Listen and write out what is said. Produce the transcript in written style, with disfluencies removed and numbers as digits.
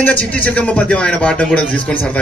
చిట్టి చిలకమ్మ పద్యం ఆయన పాడడం కూడా తీసుకొని సరదా.